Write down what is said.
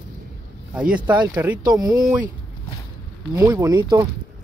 Ahí está el carrito, muy, muy bonito.